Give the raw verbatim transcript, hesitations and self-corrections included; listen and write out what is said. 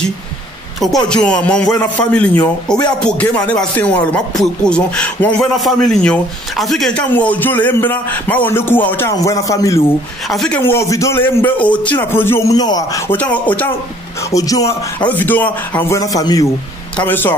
O kpɔ audio wa mo envoyer na famille nyo. O be apo game ne ba se wa lo ma po ko zon. Mo envoyer na famille nyo. Afi ke nta mo audio le yembena ma won de ku wa o ta envoyer na famille o. Afi ke mo vidéo le yembe o ti na produit o munyo wa o ta o ta audio wa alo vidéo wa envoyer na famille o. Ta me so.